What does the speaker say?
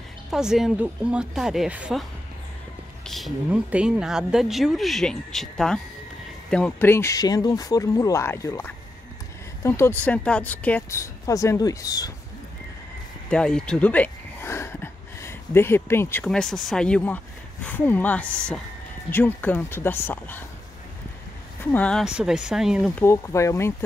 Fazendo uma tarefa que não tem nada de urgente, tá? Então, preenchendo um formulário lá. Estão todos sentados, quietos, fazendo isso. Até aí tudo bem. De repente começa a sair uma fumaça de um canto da sala. Fumaça vai saindo um pouco, vai aumentando.